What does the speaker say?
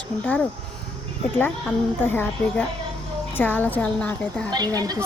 ఉంటారు. ఇట్లా అంత హ్యాపీగా చాలా చాలా నాకైతే హ్యాపీగా అనిపిస్తుంది.